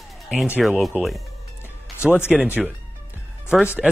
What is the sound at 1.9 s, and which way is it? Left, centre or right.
Speech, left.